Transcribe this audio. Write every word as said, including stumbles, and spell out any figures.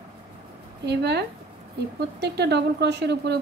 এবার এই প্রত্যেকটা ডবল ক্রশের উপরে।